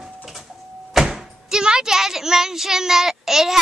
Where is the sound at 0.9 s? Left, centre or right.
Centre.